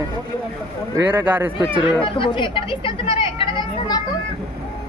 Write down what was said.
వేరే కారు వేసుకొచ్చారు. ఎక్కడ తీసుకెళ్తున్నారో ఎక్కడ తెలుస్తుంది నాకు?